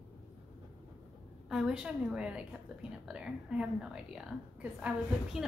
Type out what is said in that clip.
I wish I knew where they kept the peanut butter. I have no idea, because I would put peanut